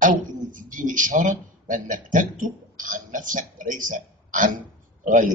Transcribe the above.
أو ان تديني إشارة بانك تكتب عن نفسك وليس عن غيرك.